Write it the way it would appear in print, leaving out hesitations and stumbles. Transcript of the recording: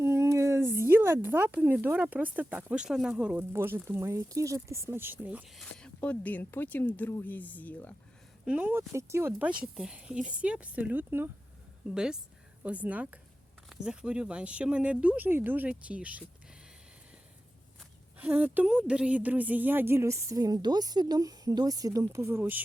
З'їла два помідора просто так. Вийшла на город. Боже, думаю, який же ти смачний. Один, потім другий з'їла. Ну, от такі от, бачите, і всі абсолютно без ознак захворювань, що мене дуже і дуже тішить. Тому, дорогі друзі, я ділюсь своїм досвідом по вирощуванню.